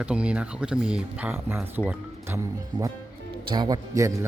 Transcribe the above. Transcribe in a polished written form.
ตรงนี้นะเขาก็จะมีพระมาสวดทำวัดเช้าวัดเย็น